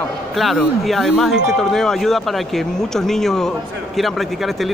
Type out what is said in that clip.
Claro, y además este torneo ayuda para que muchos niños quieran practicar este